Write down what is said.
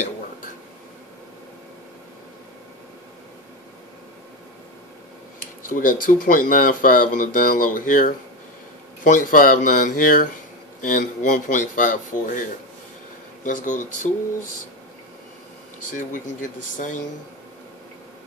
Network. So we got 2.95 on the download here, 0.59 here, and 1.54 here. Let's go to tools, see if we can get the same.